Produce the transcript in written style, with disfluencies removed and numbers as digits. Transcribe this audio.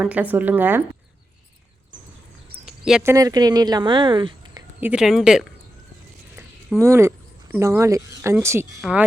கமெண்ட்டில் சொல்லுங்கள். எத்தனை இருக்குன்னு எண்ணிடலாமா? இது 2, 3, 4, 5, 6.